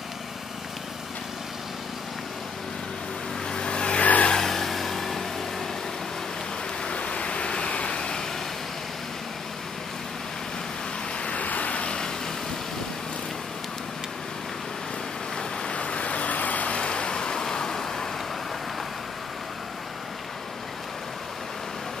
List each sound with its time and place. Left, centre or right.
3.5 s vehicle: left
4.0 s vehicle: left
4.4 s vehicle: centre
6.8 s vehicle: left
11.2 s vehicle: left
11.7 s vehicle: left
15.7 s vehicle: left
16.7 s vehicle: left; by 18.0 s centre